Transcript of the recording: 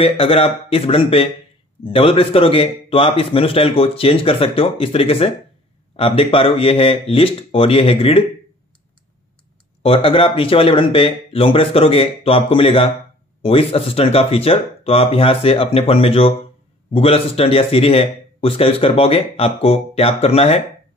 अगर आप इस बटन पे डबल प्रेस करोगे तो आप इस मेनू स्टाइल को चेंज कर सकते हो। इस तरीके से आप देख पा रहे हो, ये है लिस्ट और ये है ग्रिड। और अगर आप नीचे वाले बटन पे लॉन्ग प्रेस करोगे तो आपको मिलेगा वॉइस असिस्टेंट का फीचर। तो आप यहां से अपने फोन में जो गूगल असिस्टेंट या सीरी है उसका यूज कर पाओगे। आपको टैप करना है।